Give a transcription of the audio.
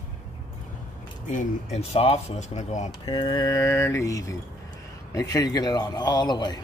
And soft, so it's going to go on fairly easy. Make sure you get it on all the way.